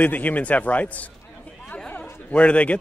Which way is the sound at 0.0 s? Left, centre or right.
Left.